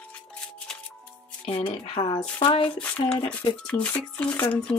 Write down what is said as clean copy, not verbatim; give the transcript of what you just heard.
And it has 5, 10, 15, 16, 17,